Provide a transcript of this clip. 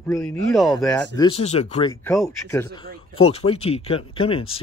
Really need all that. This is a great coach. Because, folks, wait till you come in and see.